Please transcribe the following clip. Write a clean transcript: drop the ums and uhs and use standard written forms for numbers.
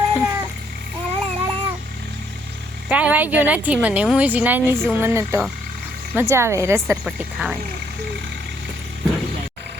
કાંઈ વાગ્યું નથી મને, હું હજી નાની છું, મને તો મજા આવે રસરપટ્ટી ખાવાની.